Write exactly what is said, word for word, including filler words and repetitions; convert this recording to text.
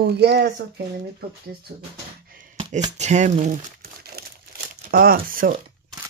Yes, okay, let me put this to the back. It's Temu. Oh, so.